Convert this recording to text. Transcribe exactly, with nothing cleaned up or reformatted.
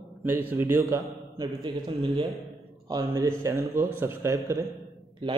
मेरी इस वीडियो का नोटिफिकेशन मिल जाए और मेरे इस चैनल को सब्सक्राइब करें, लाइक।